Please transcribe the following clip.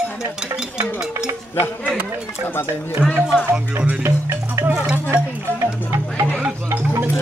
Lah, tak pateni. Hungry already.